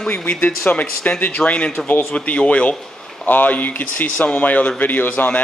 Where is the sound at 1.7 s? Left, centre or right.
Left.